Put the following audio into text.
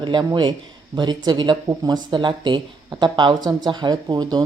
वापरल्यामुळे भरीत चवीला खूप मस्त लागते. आता पाव चमचा हळद पूड, 2.